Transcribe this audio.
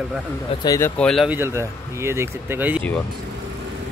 अच्छा इधर कोयला भी जल रहा है, ये देख सकते हैं गाइस।